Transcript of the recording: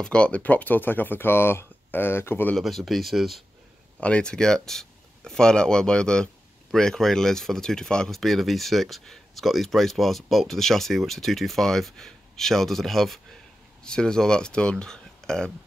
I've got the prop still take off the car, a couple of the little bits and pieces. I need to find out where my other rear cradle is for the 225, because being a V6, it's got these brace bars bolt to the chassis, which the 225 shell doesn't have. As soon as all that's done,